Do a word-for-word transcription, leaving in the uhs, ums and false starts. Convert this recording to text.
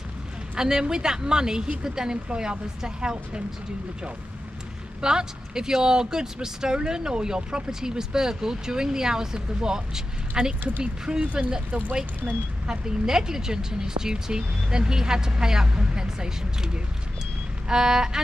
And then with that money, he could then employ others to help him to do the job. But if your goods were stolen or your property was burgled during the hours of the watch, and it could be proven that the wakeman had been negligent in his duty, then he had to pay out compensation to you. Uh, and